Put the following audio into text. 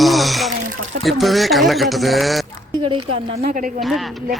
இப்பவே கண்ணை கட்டுது. கடைக்கு அந்த அண்ணா கடைக்கு வந்து லெஃப்ட்.